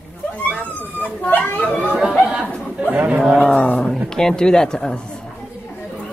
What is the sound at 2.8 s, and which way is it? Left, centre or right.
Speech, right.